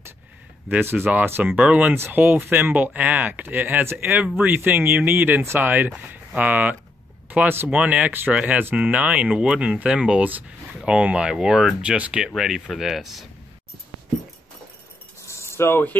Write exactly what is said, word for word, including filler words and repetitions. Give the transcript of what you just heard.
This is awesome. Berlin's Whole Thimble Act. It has everything you need inside. Uh, plus one extra. It has nine wooden thimbles. Oh my word, just get ready for this. So